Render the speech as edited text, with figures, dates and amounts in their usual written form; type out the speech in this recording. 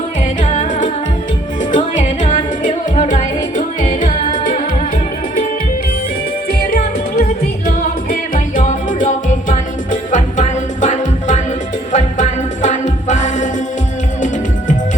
อยนาน คอยนานเที่ยวเท่าไรคอยนาน จีรักหรือจีหลอกแค่มาหยอกหลอกให้ฟัน ฟันฟันฟันฟันฟันฟันฟันฟัน